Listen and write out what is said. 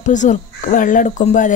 വെള്ളം എടുക്കുമ്പോൾ.